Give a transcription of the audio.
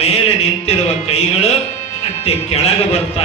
ಮೇಲೆ ನಿಂತಿರುವ ಕೈಗಳು ಮತ್ತೆ ಕೆಳಗೆ ಬರ್ತಾ.